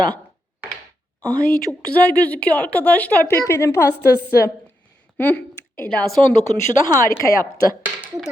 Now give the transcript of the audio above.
Ay, çok güzel gözüküyor arkadaşlar Pepe'nin pastası. Hı, Ela son dokunuşu da harika yaptı.